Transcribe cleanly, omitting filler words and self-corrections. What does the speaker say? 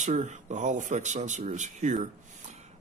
The Hall effect sensor is here.